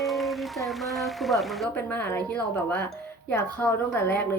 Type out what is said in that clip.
ดีใจมาก คือแบบมันก็เป็นมหาลัยที่เราแบบว่าอยากเข้าตั้งแต่แรกเลย